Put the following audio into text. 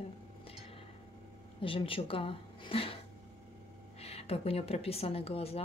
Жемчуга. Как у нее прописаны глаза.